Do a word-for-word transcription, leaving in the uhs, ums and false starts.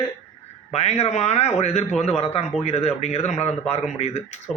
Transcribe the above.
பயங்கரமான ஒரு எதிர்ப்பு வந்து வரத்தான் போகிறது அப்படிங்கிறது நம்மளால் வந்து பார்க்க முடியுது. ஸோ.